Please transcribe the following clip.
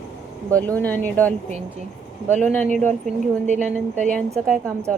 Balloon आणि डॉल्फिनची. Balloon आणि dolphin घेऊन दिल्यानंतर यांचं काय काम चालू.